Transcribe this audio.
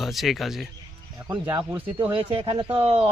আছে এই কাজে? এখন যা পরিস্থিতি হয়েছে এখানে তো।